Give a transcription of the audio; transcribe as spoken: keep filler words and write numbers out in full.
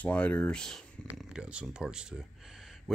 Sliders, got some parts to.